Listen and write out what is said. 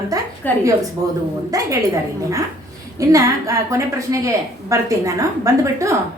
ಅಂತ ಉಪಯೋಗಿಸ್ಬೋದು ಅಂತ ಹೇಳಿದ್ದಾರೆ ಇಲ್ಲಿ. ಇನ್ನ ಕೊನೆ ಪ್ರಶ್ನೆಗೆ ಬರ್ತೀನಿ ನಾನು. ಬಂದ್ಬಿಟ್ಟು.